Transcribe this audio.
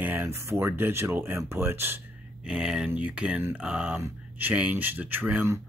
And 4 digital inputs, and you can change the trim.